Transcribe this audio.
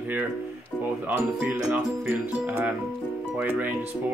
Here, both on the field and off the field, wide range of sports.